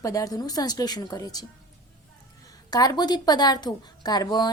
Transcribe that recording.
પદાર્થોનું સંશ્લેષણ કરે છે. કાર્બોદિત પદાર્થો કાર્બન.